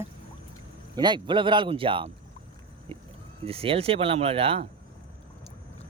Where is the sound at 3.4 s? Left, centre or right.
Right.